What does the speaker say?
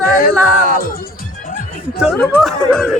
লাল।